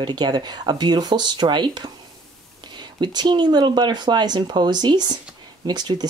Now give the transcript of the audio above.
Together. A beautiful stripe with teeny little butterflies and posies mixed with the